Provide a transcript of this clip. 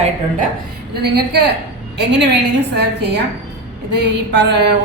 ആയിട്ടുണ്ട്. ഇത് നിങ്ങൾക്ക് എങ്ങനെ വേണമെങ്കിലും സെർവ് ചെയ്യാം. ഇത് ഈ.